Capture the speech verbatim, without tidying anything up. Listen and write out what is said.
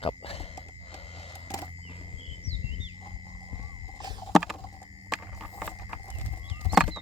ครับ